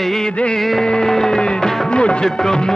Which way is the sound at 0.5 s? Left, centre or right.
Centre.